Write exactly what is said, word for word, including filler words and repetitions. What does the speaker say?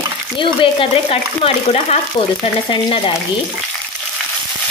ನೀವು ಬೇಕಾದರೆ ಕಟ್ ಮಾಡಿ ಕೂಡ ಹಾಕ್ಬೋದು ಸಣ್ಣ ಸಣ್ಣದಾಗಿ.